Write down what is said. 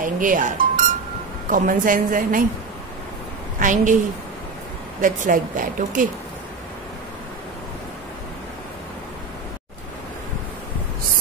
आएंगे यार, common sense है, नहीं आएंगे ही। That's like that, okay.